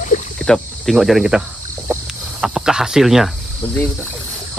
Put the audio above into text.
Kita tengok jaring kita. Apakah hasilnya? Bersih betul.